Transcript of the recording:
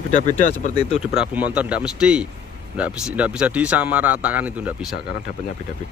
Beda-beda seperti itu di Prabu Motor, tidak mesti, tidak bisa disamaratakan itu, tidak bisa karena dapatnya beda-beda.